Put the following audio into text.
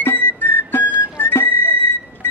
(no speech)